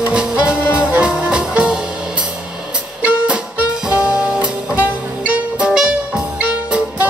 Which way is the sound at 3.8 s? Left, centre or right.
Centre.